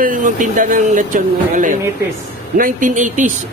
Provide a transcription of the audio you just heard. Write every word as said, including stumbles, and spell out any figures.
Magtinda ng lechon ng Alayo? nineteen eighties. nineteen eighties.